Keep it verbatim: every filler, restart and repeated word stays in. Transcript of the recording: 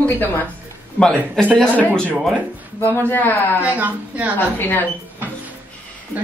Poquito más. Vale, este ya es el expulsivo, ¿vale? Vamos ya, Venga, ya al final.